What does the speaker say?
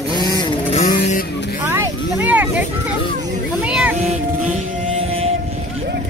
All right, come here. Here's your fish. Come here.